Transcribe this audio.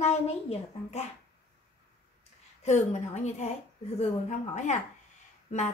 Nay mấy giờ tan ca? Thường mình hỏi như thế, thường mình không hỏi ha. Mà.